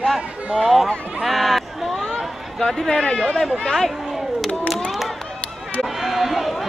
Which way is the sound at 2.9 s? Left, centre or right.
Centre.